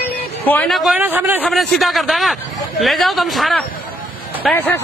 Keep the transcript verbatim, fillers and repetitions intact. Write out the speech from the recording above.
कोई ना कोई ना, सामने सामने सीधा कर देगा। ले जाओ तुम सारा पैसे।